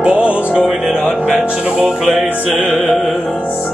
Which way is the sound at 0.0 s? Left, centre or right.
Centre.